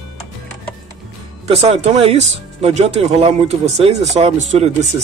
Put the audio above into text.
Pessoal, então é isso. Não adianta enrolar muito vocês, é só a mistura desses